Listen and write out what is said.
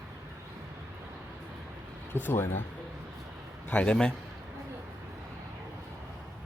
ชุดสวยนะ ถ่ายได้ไหม